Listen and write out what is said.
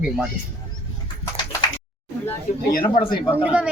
మీకు మాటిస్తున్నాను. వినపడతాయి పక్కన.